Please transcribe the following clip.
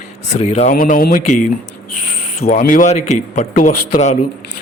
శ్రీరామనవమికి స్వామివారికి పట్టు వస్త్రాలు,